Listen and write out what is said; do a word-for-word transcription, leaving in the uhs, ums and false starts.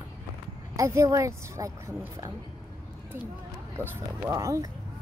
I feel where it's like coming from. I think it goes for long.